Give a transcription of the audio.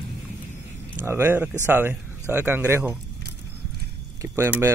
A ver, ¿qué sabe? Sabe cangrejo. Aquí pueden ver.